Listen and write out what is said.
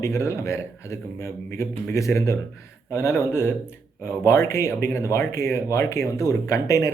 அப்படிங்கிறதெல்லாம் வேறு. அதுக்கு மிக மிக சிறந்த. அதனால் வந்து வாழ்க்கை அப்படிங்கிற அந்த வாழ்க்கையை வந்து ஒரு கண்டெய்னர்.